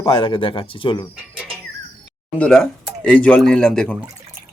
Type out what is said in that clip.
পায়রাকে দেখাচ্ছি, চলুন বন্ধুরা। এই জল নিলাম, দেখুন।